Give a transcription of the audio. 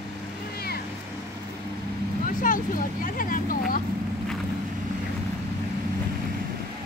我要上去了，底下太难走了。